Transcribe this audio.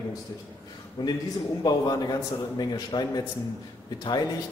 Reinigungstechnik. Und in diesem Umbau war eine ganze Menge Steinmetzen beteiligt.